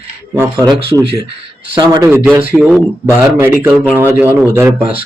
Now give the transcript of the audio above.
એમાં ફરક શું છે? શા માટે વિદ્યાર્થીઓ બહાર મેડિકલ ભણવા જવાનું વધારે પાસ?